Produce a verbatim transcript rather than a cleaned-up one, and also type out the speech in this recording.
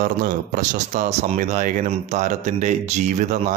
തുടർന്ന് പ്രശസ്ത സംവിധായകനും താരത്തിന്റെ ജീവിത.